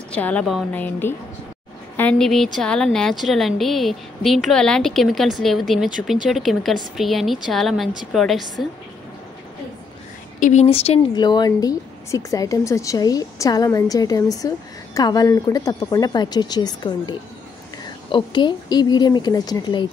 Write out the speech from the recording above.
చాలా బాగున్నాయండి. అండ్ ఇవి చాలా న్యాచురల్ అండి, దీంట్లో ఎలాంటి కెమికల్స్ లేవు. దీని మీద చూపించాడు కెమికల్స్ ఫ్రీ అని. చాలా మంచి ప్రోడక్ట్స్. ఇవి ఇన్స్టెంట్ గ్లో అండి. 6 ఐటమ్స్ వచ్చాయి. చాలా మంచి ఐటమ్స్. కావాలనుకుంటే తప్పకుండా పర్చేజ్ చేసుకోండి. ఓకే, ఈ వీడియో మీకు నచ్చినట్లయితే.